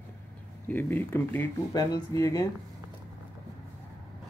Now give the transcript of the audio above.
ये भी complete to panels दिए गए हैं।